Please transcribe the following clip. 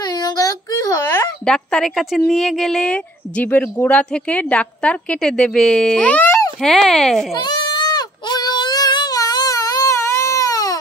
কি হয়? ডাক্তারের কাছে নিয়ে গেলে জিভের গোড়া থেকে ডাক্তার কেটে দেবে। হ্যাঁ।